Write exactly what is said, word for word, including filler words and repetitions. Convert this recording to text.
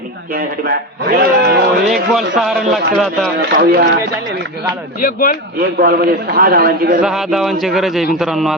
खेळण्यासाठी बा- हो, एक बॉल सहा रन लागतात आता. पाहूया. एक बॉल एक बॉल मध्ये सहा धावांची गरज. सहा धावांची गरज आहे मित्रांनो.